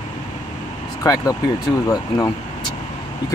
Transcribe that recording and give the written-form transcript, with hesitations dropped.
It's cracked up here too, but you know, you